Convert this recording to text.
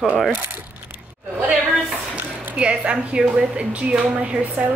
Car. But whatever. You guys, I'm here with Gio, my hairstylist.